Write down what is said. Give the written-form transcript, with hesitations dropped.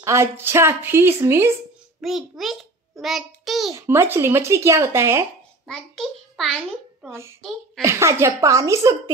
अच्छा, fish means? मछली। मछली, मछली क्या होता है? मछली पानी सोखती। अच्छा, पानी सोखती।